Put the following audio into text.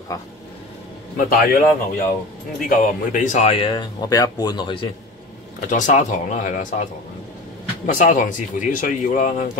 嚇。咁啊，大約啦，牛油咁呢嚿啊唔會俾晒嘅，我俾一半落去先。啊，仲有砂糖啦，係啦，砂糖啦。咁啊，砂糖視乎自己需要啦。